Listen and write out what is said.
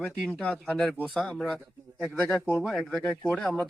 তিনটা ধানের গোছা আমরা এক জায়গায় করব, এক জায়গায় করে আমরা।